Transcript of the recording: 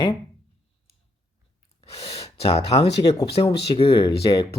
자, 다항식의 곱셈법칙을 이제